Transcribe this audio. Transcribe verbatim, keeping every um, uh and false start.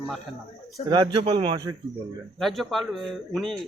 মাঠের নাম। রাজ্যপাল মহাশয় কি বললেন? রাজ্যপাল এ, উনি।